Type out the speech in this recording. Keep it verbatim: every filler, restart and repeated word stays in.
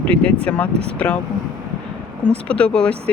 Прийдеться мати справу. Кому сподобалося.